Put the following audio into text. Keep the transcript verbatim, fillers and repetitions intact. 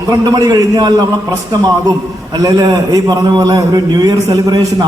പന്ത്രണ്ട് മണി കഴിഞ്ഞാൽ അവിടെ പ്രശ്നമാകും, അല്ലെങ്കിൽ ഈ പറഞ്ഞ പോലെ ഒരു new year celebration.